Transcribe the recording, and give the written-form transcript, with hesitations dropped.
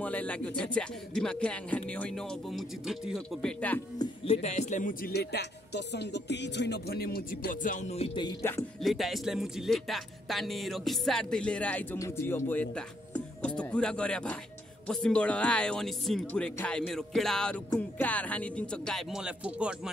मलाई लाग्यो छ्याछ्या, दिमाग ह्याङ हान्ने होइन अब मुजी धोतीहरूको बेटा। लेटा यसलाई मुजी लेटा, तसँग केही छैन भने मुजी बजाउनु इटा इटा। लेटा यसलाई मुजी लेटा, तानेर घिसार्दै लिएर आइज मुजी अब यता। कस्तो कुरा गरे भाइ, पश्चिमबाट आयो अनि सिन पुरै खाए। मेरो केटाहरू कुङ्कार हानिदिन्छ गायब, मलाई फोकटमा।